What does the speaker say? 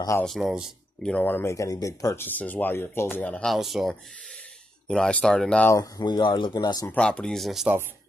A house knows you don't want to make any big purchases while you're closing on a house. So, I started now. We are looking at some properties and stuff.